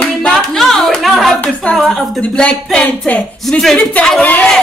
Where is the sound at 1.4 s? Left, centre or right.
Centre.